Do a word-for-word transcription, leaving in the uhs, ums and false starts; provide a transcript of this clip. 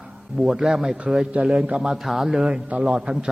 บวชแล้วไม่เคยเจริญกรรมฐานเลยตลอดพรรษา